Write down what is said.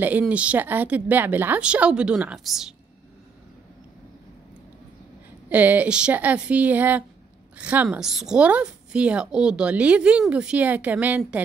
لأن الشقة هتتباع بالعفش أو بدون عفش. الشقة فيها 5 غرف، فيها أوضة living، وفيها كمان.